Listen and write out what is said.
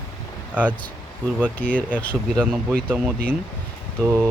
আজ পূর্বাকির 192তম দিন। তো।